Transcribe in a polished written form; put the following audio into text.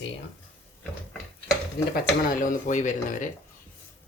ചെയ്യാം. ഇതിന്റെ പച്ചമണമെല്ലാം ഒന്ന് പോയി വരുന്നവരെ.